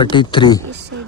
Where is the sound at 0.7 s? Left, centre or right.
Right.